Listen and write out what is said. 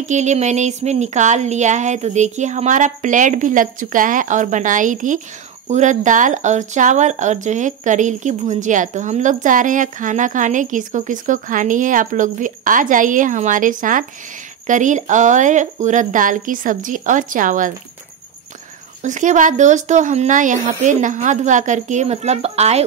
के लिए मैंने इसमें निकाल लिया है। तो देखिए हमारा प्लेट भी लग चुका है और बनाई थी उड़द दाल और चावल और जो है करील की भुंजिया। तो हम लोग जा रहे हैं खाना खाने, किसको किसको खानी है आप लोग भी आ जाइए हमारे साथ, करील और उड़द दाल की सब्जी और चावल। उसके बाद दोस्तों हम ना यहाँ पे नहा धोआ करके मतलब आए।